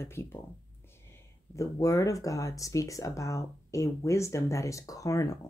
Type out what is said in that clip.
People. The Word of God speaks about a wisdom that is carnal.